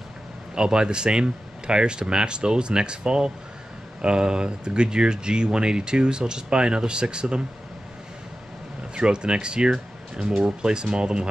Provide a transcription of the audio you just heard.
I'll buy the same tires to match those next fall. The Goodyear's G182s, I'll just buy another 6 of them throughout the next year, and we'll replace them all. Then we'll